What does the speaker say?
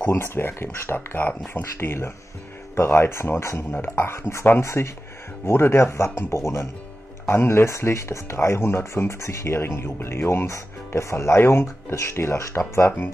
Kunstwerke im Stadtgarten von Steele. Bereits 1928 wurde der Wappenbrunnen anlässlich des 350-jährigen Jubiläums der Verleihung des Steeler Stadtwappens